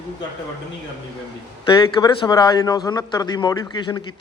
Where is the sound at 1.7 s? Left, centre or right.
Centre.